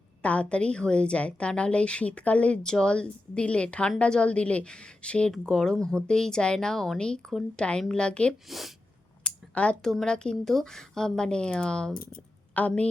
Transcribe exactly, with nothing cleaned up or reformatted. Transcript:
তাড়াতাড়ি হয়ে যায়। তা নাহলে এই শীতকালে জল দিলে, ঠান্ডা জল দিলে সে গরম হতেই চায় না, অনেকক্ষণ টাইম লাগে। আর তোমরা কিন্তু মানে আমি।